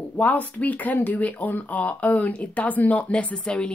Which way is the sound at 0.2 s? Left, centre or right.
Left.